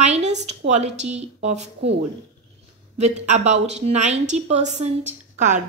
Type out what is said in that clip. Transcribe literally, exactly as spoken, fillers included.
Finest quality of coal with about ninety percent carbon.